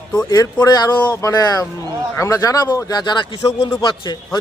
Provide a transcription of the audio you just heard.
তো এরপরে আরও মানে আমরা জানাবো যারা কৃষক বন্ধু পাচ্ছে।